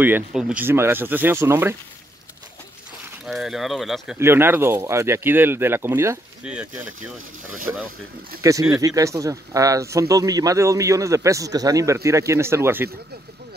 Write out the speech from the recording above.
Muy bien, pues muchísimas gracias. ¿Usted, señor, su nombre? Leonardo Velázquez. Leonardo, de aquí de la comunidad. Sí, aquí del ejido, Rancho Nuevo, sí. ¿Qué significa esto, señor? Son más de 2 millones de pesos que se van a invertir aquí en este lugarcito.